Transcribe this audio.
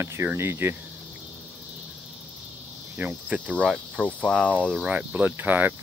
You or need you. If you don't fit the right profile or the right blood type.